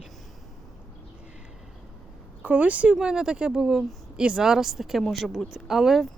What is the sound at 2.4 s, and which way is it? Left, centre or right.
Speech, centre.